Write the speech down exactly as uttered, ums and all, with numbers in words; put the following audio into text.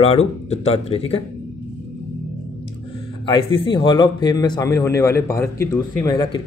बंडारू दत्तात्रेय, ठीक है। ICC hall of fame में शामिल होने वाले भारत की दूसरी महिला।